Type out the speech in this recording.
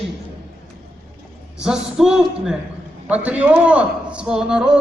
Заступник, патріот свого народу.